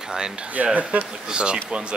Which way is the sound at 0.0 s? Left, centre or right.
Centre.